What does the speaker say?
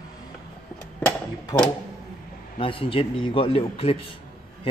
You pull nice and gently. You got little clips.